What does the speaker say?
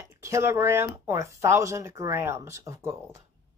Kilogram or 1,000 grams of gold.